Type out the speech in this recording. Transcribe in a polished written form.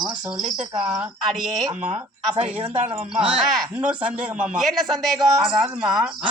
சொல்லிட்டுக்கா. அடியே. அம்மா, சரி இருந்தாலும் அம்மா, இன்னொரு சந்தேகம் அம்மா. என்ன சந்தேகம்? அதாவதுமா,